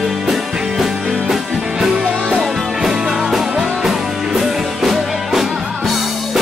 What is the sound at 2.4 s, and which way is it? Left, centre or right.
Music, centre.